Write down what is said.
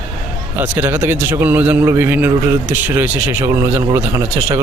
আজকে ঢাকা থেকে যে সকল নৌযানগুলো বিভিন্ন রুটের উদ্দেশ্যে রয়েছে সেই সকল নৌযানগুলো দেখানোর চেষ্টা।